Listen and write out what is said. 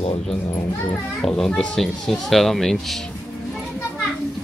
Loja não, viu? Falando assim, sinceramente.